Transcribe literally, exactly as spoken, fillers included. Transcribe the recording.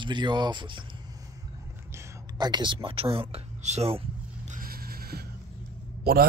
Video off with, I guess, my trunk. So what I